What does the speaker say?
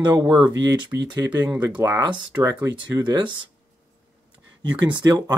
Though we're VHB taping the glass directly to this, you can still